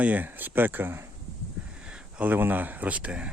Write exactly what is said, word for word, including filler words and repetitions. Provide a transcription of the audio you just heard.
Спека, але вона росте.